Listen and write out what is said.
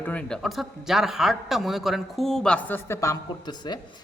অর্থাৎ যার হার্টটা মনে করেন খুব আস্তে আস্তে পাম্প করতেছে।